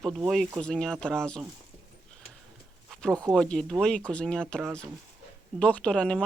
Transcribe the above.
По двоє козенят разом. В проході двоє козенят разом. Доктора нема.